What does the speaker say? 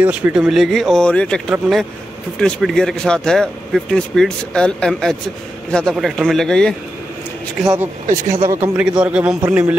Speed मिलेगी। और ये ट्रैक्टर अपने 15 स्पीड गियर के साथ है, 15 स्पीड्स LMH के साथ आपको ट्रैक्टर मिलेगा ये। इसके साथ आपको कंपनी के द्वारा कोई बम्पर नहीं मिलेगा।